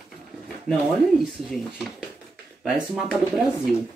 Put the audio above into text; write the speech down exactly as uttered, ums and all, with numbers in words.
Não, olha isso, gente. Parece o mapa do Brasil.